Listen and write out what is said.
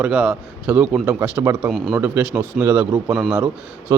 చదువుకుంటాం, కష్టపడతాం, నోటిఫికేషన్ వస్తుంది కదా గ్రూప్ 1 అన్నారు. సో.